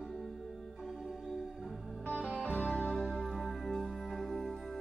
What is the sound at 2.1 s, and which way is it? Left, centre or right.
Music, left.